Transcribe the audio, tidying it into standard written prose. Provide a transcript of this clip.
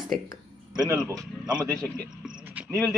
ಬೆನ್ನೆಲುಬು ನಮ್ಮ ದೇಶಕ್ಕೆ. ನೀವಿಲ್ದೆ.